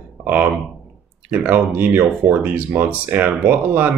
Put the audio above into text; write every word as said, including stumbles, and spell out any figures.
um, an El Nino for these months. And what La